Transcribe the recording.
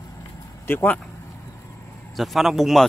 Tiếc quá. Giật phát nó bung mờ.